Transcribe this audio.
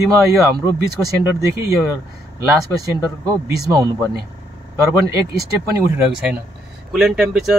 यो हाम्रो बिचको सेन्टरदेखि यो लास्टको सेन्टरको बिचमा हुनुपर्ने, तर पनि एक स्टेप पनि उठिरहेको छैन। Coolant temperature.